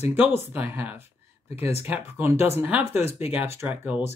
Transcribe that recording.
And goals that I have, because Capricorn doesn't have those big abstract goals.